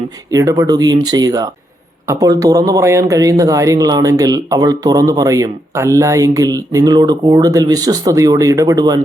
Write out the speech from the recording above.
ഇടപെടുകയും ചെയ്യുക. അപ്പോൾ തുറന്നു പറയാൻ കഴിയുന്ന കാര്യങ്ങളാണെങ്കിൽ അവൾ തുറന്നു പറയും. അല്ല എങ്കിൽ നിങ്ങളോട് കൂടുതൽ വിശ്വസ്തയോടെ ഇടപെടുവാൻ.